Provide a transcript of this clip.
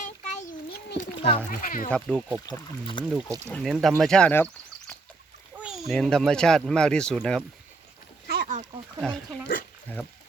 ไกลอยู่นิดนึง นี่ครับดูกบครับดูกบเน้นธรรมชาตินะครับ อุ้ย เน้นธรรมชาติมากที่สุดนะครับ ใครออกก็คนนั้นชนะ นะครับ